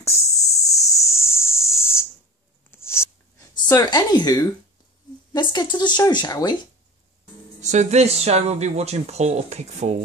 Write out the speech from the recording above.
So anywho, let's get to the show, shall we? So this show we'll be watching Port of Pickthall.